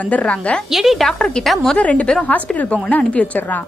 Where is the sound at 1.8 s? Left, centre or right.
Left.